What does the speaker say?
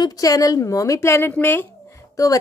Channel mommy planet में। तो।